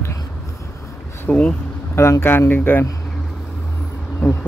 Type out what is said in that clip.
สูงอลังการเหลือเกิน โอ้โห